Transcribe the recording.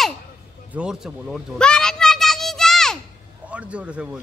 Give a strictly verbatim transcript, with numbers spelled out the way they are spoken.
जोर से बोलो, और जोर। भारत माता की जय। और जोर से बोलो।